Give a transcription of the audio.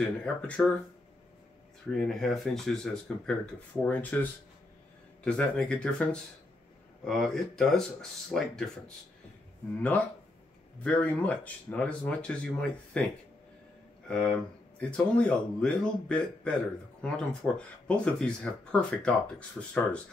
In aperture, 3.5 inches as compared to 4 inches. Does that make a difference? It does, a slight difference. Not very much, not as much as you might think. It's only a little bit better, the Quantum 4. Both of these have perfect optics for starters.